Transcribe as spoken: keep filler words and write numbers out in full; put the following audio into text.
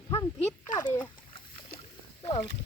พังพิษก็ดี ตัว.